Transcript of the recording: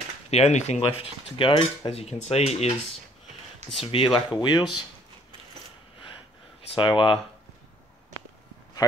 The only thing left to go, as you can see, is the severe lack of wheels. So,